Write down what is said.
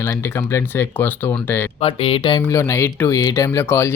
ఇలాంటి కంప్లైంట్స్ ఎక్కువ వస్తూ ఉంటాయి. బట్ ఏ టైంలో నైట్ ఏ టైంలో కాల్.